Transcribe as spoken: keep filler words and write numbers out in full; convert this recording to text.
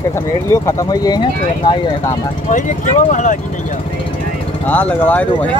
समेट लियो, खत्म हो गए हैं, फिर ना ही है काम है। वही एक सेवा वाला की नहीं है। हाँ लगवाए तो वहीं।